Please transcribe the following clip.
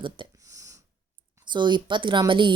ಆಗುತ್ತೆ. ಸೊ 20 ಗ್ರಾಮಲ್ಲಿ.